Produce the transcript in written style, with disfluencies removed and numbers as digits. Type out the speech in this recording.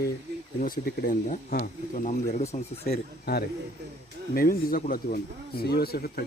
University ಕಡೆಯಿಂದ ಅಥವಾ ನಮ್ದು ಎರಡು ಸಂಸ್ಥೆ ಸೇರಿ ಹಾಂ ರೀ. ಮೇವಿನ ಬೀಜ ಕೊಡತ್ತೀವಿ ಒಂದು CUSF.